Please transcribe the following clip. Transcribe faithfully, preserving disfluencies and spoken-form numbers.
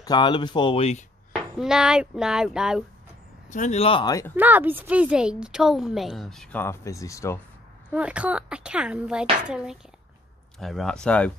Kyla, before we... No, no, no. Turn your light. No, it's fizzy. You told me. Oh, she can't have fizzy stuff. Well, I can't. I can, but I just don't like it. All right, so.